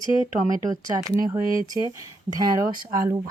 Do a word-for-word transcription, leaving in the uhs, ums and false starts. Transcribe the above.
টমেটোর চাটনি হয়েছে, ঢ্যাঁড়স আলু।